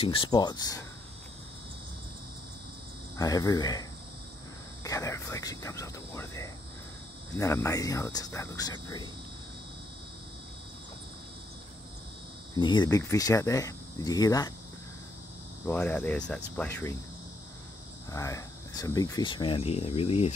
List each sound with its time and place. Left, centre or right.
0.0 s speech: left
3.2 s speech: centre
4.8 s speech: centre
12.5 s speech: centre
15.6 s speech: centre
18.1 s speech: centre